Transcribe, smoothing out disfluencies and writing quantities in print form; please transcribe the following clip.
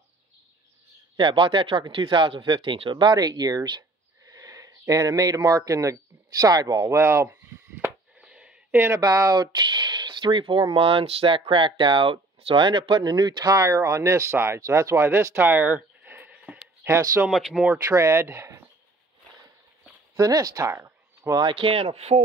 Yeah, I bought that truck in 2015, so about 8 years. And it made a mark in the sidewall. Well, in about 3-4 months, that cracked out. So I ended up putting a new tire on this side. So that's why this tire has so much more tread than this tire. Well, I can't afford.